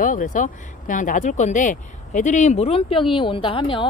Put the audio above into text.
그래서 그냥 놔둘 건데, 애들이 무름병이 온다 하면